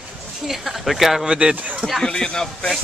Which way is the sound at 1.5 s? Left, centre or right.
Right.